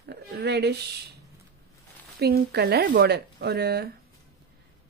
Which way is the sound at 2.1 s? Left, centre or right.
Right.